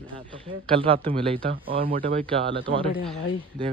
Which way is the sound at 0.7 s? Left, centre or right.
Centre.